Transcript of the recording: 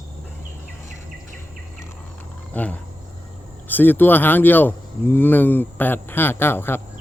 สี่ตัวหางเดียว 1859 ครับ